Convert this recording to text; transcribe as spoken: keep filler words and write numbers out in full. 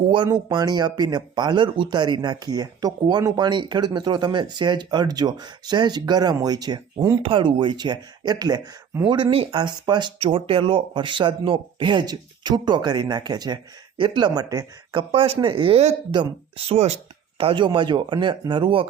કૂવાનું પાણી આપીને પાલર ઉતારી નાખીએ તો કૂવાનું પાણી, ખેડૂત મિત્રો, તમે સહેજ અડજો, સહેજ ગરમ હોય છે, હૂંફાળું હોય છે, એટલે મૂળની આસપાસ ચોટેલો વરસાદનો ભેજ છૂટો કરી નાખે છે. એટલા માટે કપાસને એકદમ સ્વસ્થ, તાજો માજો અને નરવો.